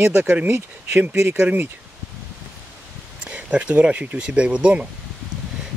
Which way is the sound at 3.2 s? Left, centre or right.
Right.